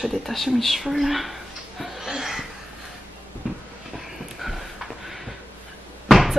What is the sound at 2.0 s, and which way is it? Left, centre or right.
Chuckle, centre.